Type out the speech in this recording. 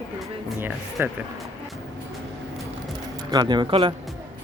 Niestety. Kradniemy kolę.